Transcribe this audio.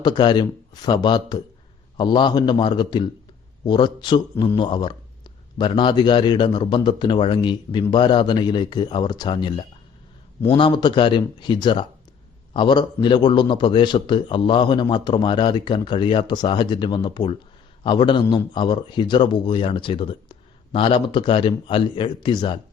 കാര്യം സബാത്ത്, അള്ളാഹുവിന്റെ മാർഗത്തിൽ ഉറച്ചു നിന്നു അവർ. ഭരണാധികാരിയുടെ നിർബന്ധത്തിന് വഴങ്ങി ബിംബാരാധനയിലേക്ക് അവർ ചാഞ്ഞില്ല. മൂന്നാമത്തെ കാര്യം ഹിജറ. അവർ നിലകൊള്ളുന്ന പ്രദേശത്ത് അള്ളാഹുവിനെ മാത്രം ആരാധിക്കാൻ കഴിയാത്ത സാഹചര്യം വന്നപ്പോൾ അവിടെ നിന്നും അവർ ഹിജറ പോകുകയാണ് ചെയ്തത്. നാലാമത്തെ കാര്യം അൽ ഇഅ്തിസാൽ.